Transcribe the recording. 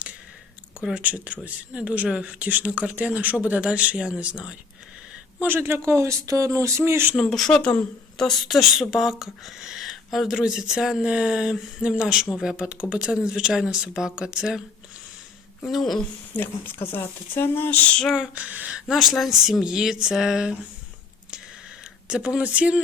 Коротше, друзі, не дуже втішна картина. Що буде далі, я не знаю. Може, для когось то, ну, смішно, бо що там, та це ж собака. Але, друзі, це не в нашому випадку, бо це не звичайна собака, це, ну, як вам сказати, це наш член сім'ї, це повноцінна.